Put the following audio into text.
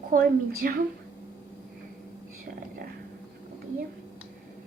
Koymayacağım. Şöyle alayım.